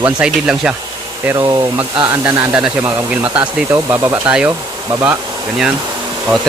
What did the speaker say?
One-sided lang siya. Pero mag-aanda na anda na siya, mga kamukil. Mataas dito, bababa tayo, baba, ganyan. O,